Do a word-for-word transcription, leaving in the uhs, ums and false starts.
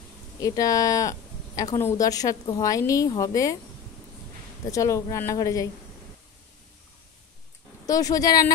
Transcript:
এটা এখনও উদারসাত হয়নি, হবে। তো চলো রান্নাঘরে যাই। তো সোজা রান্না।